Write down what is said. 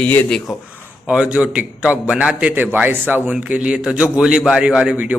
ये देखो। और जो टिकटॉक बनाते थे भाई साहब उनके लिए तो जो गोलीबारी वाले वीडियो।